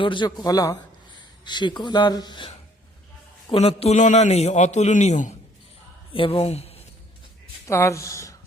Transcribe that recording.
কলা, সে কলার কোনো তুলনা নেই, অতুলনীয়। এবং তার।